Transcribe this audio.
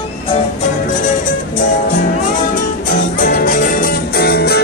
(no speech)